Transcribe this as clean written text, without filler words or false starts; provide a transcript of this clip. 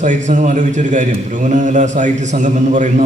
സാഹിത്യ സംഘം ആലോചിച്ചൊരു കാര്യം, പുരോഗമന കലാ സാഹിത്യ സംഘം എന്ന് പറയുന്ന.